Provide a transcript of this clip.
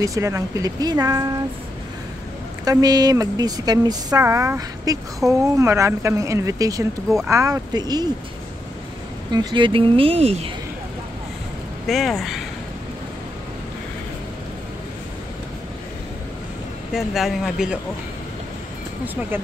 Sila ng Pilipinas. Kami, magbisi kami sa Peak Home. Marami kaming invitation to go out to eat, including me. There. There, ang daming mabilo. Oh. Mas maganda.